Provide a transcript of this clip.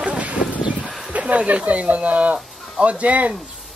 Mga guys ay mga audience.